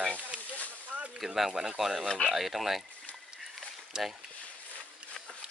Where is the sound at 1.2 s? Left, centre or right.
Centre.